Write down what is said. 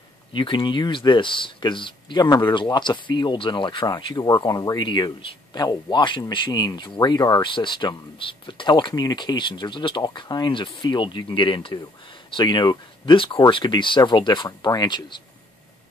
You can use this, because you got to remember there's lots of fields in electronics. You could work on radios, hell, washing machines, radar systems, telecommunications. There's just all kinds of fields you can get into. So, you know, this course could be several different branches.